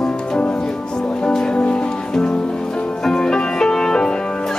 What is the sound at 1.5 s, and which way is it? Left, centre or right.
Music, left.